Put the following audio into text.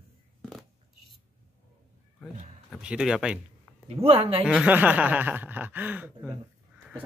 Habis itu diapain? Dibuang guys.